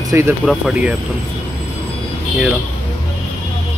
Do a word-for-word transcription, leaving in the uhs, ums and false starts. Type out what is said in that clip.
से इधर पूरा फट गया एप्रन, ये रहा।